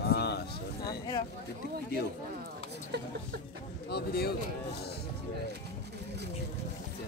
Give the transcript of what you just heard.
So nice. Video. Oh, video.